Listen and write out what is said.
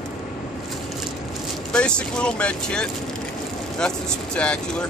Basic little med kit, nothing spectacular.